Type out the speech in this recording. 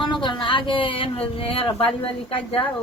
মনে করেন আগে এরা বাড়ি বাড়ি কাজা।